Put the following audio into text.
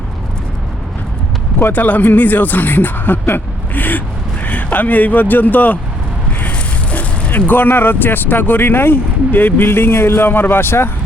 কয়তলা আমি নিজেও জানি না, আমি এই পর্যন্ত গণারও চেষ্টা করি নাই। এই বিল্ডিং হইলো আমার বাসা।